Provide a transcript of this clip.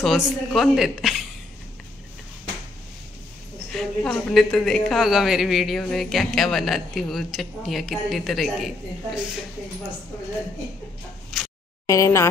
Sauce कौन देता है? आपने तो देखा होगा मेरी वीडियो में क्या क्या बनाती हूँ, चटनियाँ कितनी तरह की। मैंने।